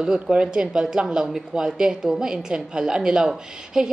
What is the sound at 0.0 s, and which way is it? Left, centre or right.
A woman's voice, centre.